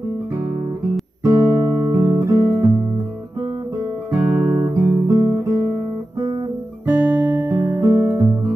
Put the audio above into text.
(no speech)